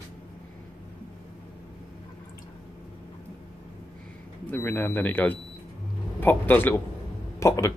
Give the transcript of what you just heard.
Every now and then it goes pop, does a little pop of the